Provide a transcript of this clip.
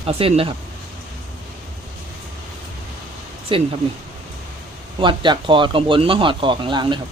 เอาเส้นนะครับ เส้นครับนี่ วัดจากคอข้างบนมาหอดคอข้างล่างนะครับ